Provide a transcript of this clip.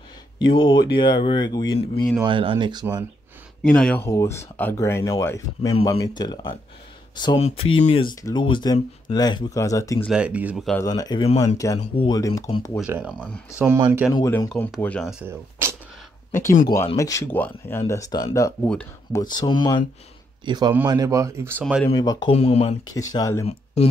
You out there work, meanwhile, a next man inna yuh house a grind yuh wife. Memba mi tell yuh, and some females lose dem life because of things like these, because not every man can hold dem composure, yuh know, man. Some man can hold dem composure and seh, "Yo, mek him gwaan, mek she gwaan." Yuh understand? Dat good. But some man, if some a dem ever come home and catch all dem